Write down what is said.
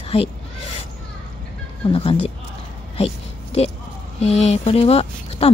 はい。こんな感じ。はい。で、これは2